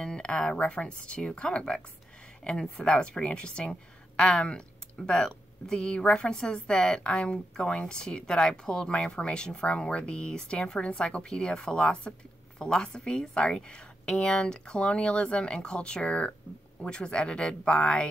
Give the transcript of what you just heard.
reference to comic books. And so that was pretty interesting. But the references that I pulled my information from were the Stanford Encyclopedia of Philosophy, and Colonialism and Culture, which was edited by